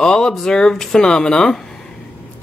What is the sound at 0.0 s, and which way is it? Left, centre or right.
Speech, centre.